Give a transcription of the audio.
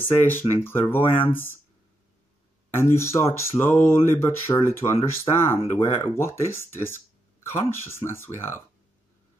In clairvoyance, and you start slowly but surely to understand what is this consciousness we have.